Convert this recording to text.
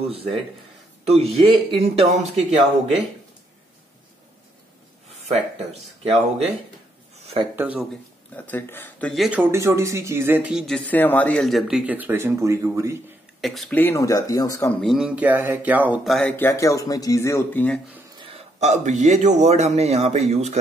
Z। तो ये in terms के क्या हो गए, फैक्टर्स। क्या हो गए, फैक्टर्स हो गए। That's it. तो ये छोटी छोटी सी चीजें थी जिससे हमारी अलजेब्रिक एक्सप्रेशन पूरी की पूरी एक्सप्लेन हो जाती है, उसका मीनिंग क्या है, क्या होता है, क्या क्या उसमें चीजें होती हैं। अब ये जो वर्ड हमने यहाँ पे यूज